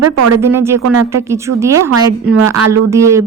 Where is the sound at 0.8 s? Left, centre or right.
Right.